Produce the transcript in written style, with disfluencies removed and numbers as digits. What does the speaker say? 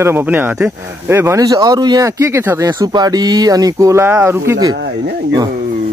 र म पनि आएको थिएँ। ए भनेपछि अरू यहाँ के के छ त? यहाँ सुपारी अनि कोला अरू के के? होइन, यो।